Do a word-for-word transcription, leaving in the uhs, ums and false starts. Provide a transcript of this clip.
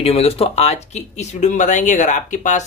Video में। दोस्तों आज की इस वीडियो में बताएंगे अगर आपके पास।